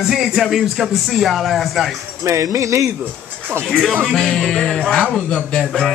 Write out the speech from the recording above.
He ain't tell me he was coming to see y'all last night. Man, me neither. Man, I was up that drink.